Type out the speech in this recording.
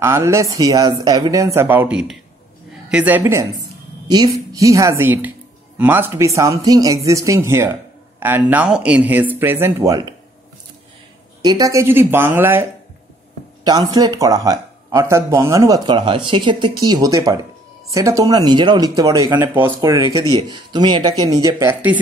Unless he has evidence about it. His evidence, if he has it, must be something existing here and now in his present world. এটাকে যদি বাংলায় translate করা হয়, অর্থাৎ বঙ্গানুবাদ করা হয়, সেক্ষেত্রে কি হতে পারে সেটা তোমরা নিজেরাও লিখতে পারো। এখানে পজ করে রেখে দিয়ে তুমি এটাকে নিজে প্র্যাকটিস।